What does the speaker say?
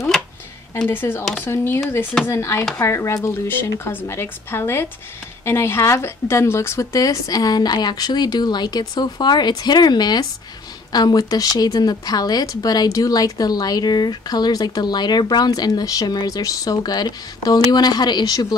And this is also new. This is an I Heart Revolution Cosmetics palette. And I have done looks with this, and I actually do like it so far. It's hit or miss with the shades in the palette, but I do like the lighter colors, like the lighter browns and the shimmers. They're so good. The only one I had an issue